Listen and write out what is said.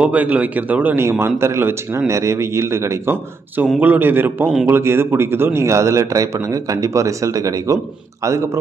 பேக்கில் வைக்கிறத விட நீங்கள் மண் தரையில் வச்சிங்கன்னா நிறையவே ஈல்டு கிடைக்கும். ஸோ உங்களுடைய விருப்பம், உங்களுக்கு எது பிடிக்குதோ நீங்கள் அதில் ட்ரை பண்ணுங்கள், கண்டிப்பாக ரிசல்ட் கிடைக்கும். அதுக்கப்புறம்.